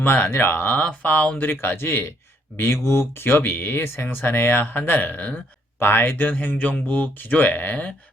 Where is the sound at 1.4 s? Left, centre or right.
Left.